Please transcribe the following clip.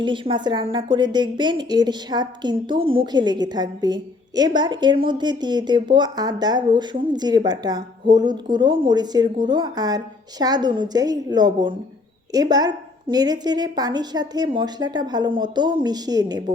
ইলিশ মাছ রান্না করে দেখবেন এর স্বাদ কিন্তু মুখে লেগে থাকবে। এবার এর মধ্যে দিয়ে দেব আদা, রসুন, জিরে বাটা, হলুদ গুঁড়ো, মরিচের গুঁড়ো আর স্বাদ অনুযায়ী লবণ। এবার নেড়েচেড়ে পানির সাথে মশলাটা ভালো মতো মিশিয়ে নেব।